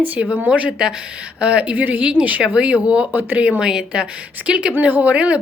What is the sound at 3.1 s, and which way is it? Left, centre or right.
Speech, right.